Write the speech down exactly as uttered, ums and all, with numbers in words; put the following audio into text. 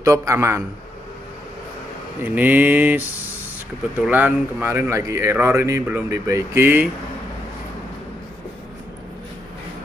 Tutup aman. Ini kebetulan kemarin lagi error, ini belum dibaiki.